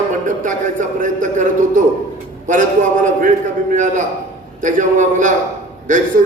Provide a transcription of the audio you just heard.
मंडप टाकायचा प्रयत्न करत होतो, परंतु आम्हाला वेळ कमी मिळाला, त्याच्यामुळे आम्हाला गैरसोय.